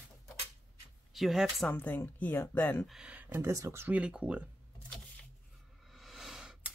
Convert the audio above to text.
You have something here then, and this looks really cool.